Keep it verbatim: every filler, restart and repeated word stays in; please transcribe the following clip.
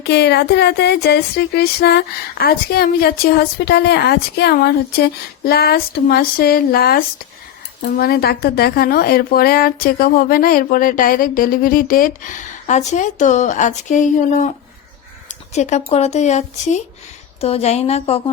কে রাধে রাধে, জয় শ্রীকৃষ্ণা। আজকে আমি যাচ্ছি হসপিটালে। আজকে আমার হচ্ছে লাস্ট মাসে লাস্ট মানে ডাক্তার দেখানো, এরপরে আর চেক আপ হবে না, এরপরে direct delivery date আছে। তো আজকেই হলো চেক আপ করাতে যাচ্ছি। তো জানি না কখন।